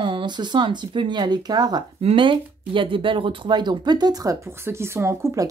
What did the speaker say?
On se sent un petit peu mis à l'écart, mais il y a des belles retrouvailles. Donc peut-être pour ceux qui sont en couple,